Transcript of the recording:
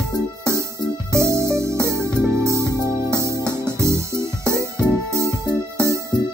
(no speech)